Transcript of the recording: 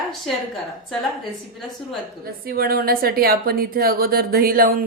Share करा. चला, रेसिपीला सुरुवात करू. लस्सी बनवण्यासाठी आपण इथे अगोदर दही लावून.